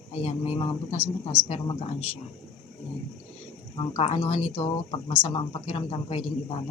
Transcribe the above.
Ayan, may mga butas-butas pero magaan siya. Ayan. Ang kaanuhan nito, pag masama ang pakiramdam, pwedeng ibabad.